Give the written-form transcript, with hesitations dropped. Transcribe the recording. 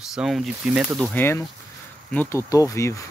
De pimenta do reino no tutor vivo.